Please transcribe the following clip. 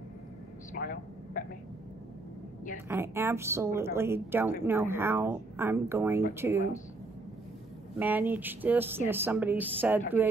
Smile at me? Yes. I absolutely don't know how I'm going to manage this. And if somebody said,